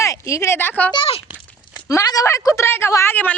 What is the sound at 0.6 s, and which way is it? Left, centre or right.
Speech, left.